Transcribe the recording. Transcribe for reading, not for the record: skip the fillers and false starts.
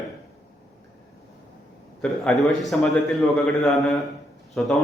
तर आदिवासी समाजातील लोकांकडे जाणं, स्वतःहून.